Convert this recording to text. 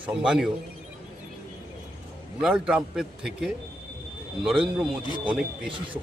সম্মানীয় ডোনাল্ড ট্রাম্পের থেকে নরেন্দ্র মোদী অনেক বেশি।